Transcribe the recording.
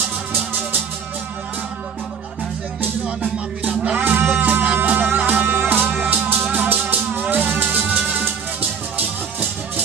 Sing jero anak mapitatan.